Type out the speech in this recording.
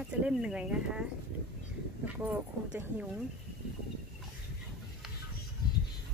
จะเล่นเหนื่อยนะคะ แล้วก็คงจะหิว